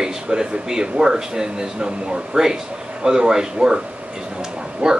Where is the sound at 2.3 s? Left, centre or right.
Centre.